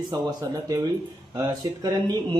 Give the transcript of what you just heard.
संवाद साधला त्यावेळी शेतकऱ्यांनी.